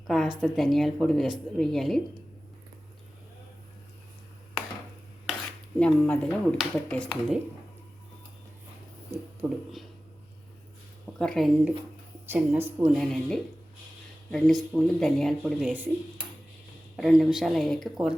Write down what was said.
కాస్త ధనియాల పొడి వేయాలి. నెమ్మదిగా ఉడికి పట్టేస్తుంది. ఇప్పుడు ఒక 2 చిన్న స్పూనేనండి, 2 స్పూన్లు ధనియాల పొడి వేసి 2 నిమిషాలు అయ్యాక కూర.